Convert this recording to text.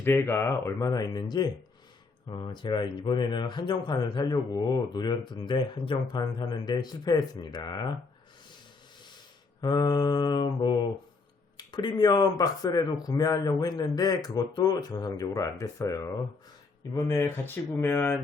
기대가 얼마나 있는지 제가 이번에는 한정판을 사려고 노렸던데 한정판 사는데 실패했습니다. 뭐 프리미엄 박스라도 구매하려고 했는데 그것도 정상적으로 안 됐어요. 이번에 같이 구매한